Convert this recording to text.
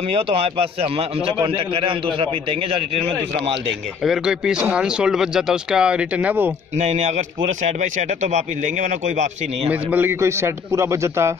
कमी हो तो हमारे पास से हमसे कांटेक्ट करें, हम दूसरा पीस देंगे या रिटर्न में दूसरा माल देंगे। अगर कोई पीस अनसोल्ड बच जाता उसका रिटर्न है वो? नहीं, अगर पूरा set by set है तो वापस लेंगे, वरना कोई वापसी नहीं है। मतलब कि कोई सेट पूरा बच जाता।